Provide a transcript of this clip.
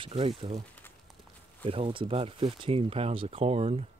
It's great though. It holds about 15 pounds of corn.